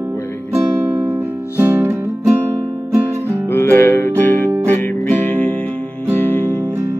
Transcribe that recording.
Let it be me.